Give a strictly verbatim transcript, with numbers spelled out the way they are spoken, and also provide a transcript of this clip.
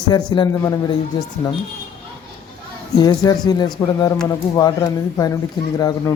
ACR seal అనేది మనం ఇక్కడ యూజ్ చేస్తున్నాం. ఈ ఏసీఆర్ సీల్ వేసుకోవడం ద్వారా మనకు వాటర్ అనేది పైనుండి కిందికి రాకుండా.